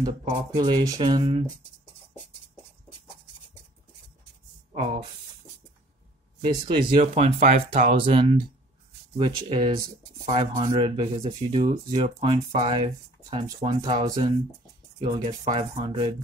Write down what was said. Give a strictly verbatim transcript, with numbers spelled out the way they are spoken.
The population of basically zero point five thousand, which is five hundred, because if you do zero point five times one thousand, you'll get five hundred.